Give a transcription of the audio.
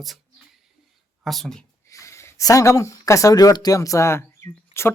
असू दे. सांगा मग कसा व्हिडिओ वाटतोय आमचा. छोटा.